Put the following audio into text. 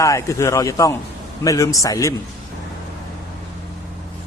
ก็คือเราจะต้องไม่ลืมใส่ลิ่ม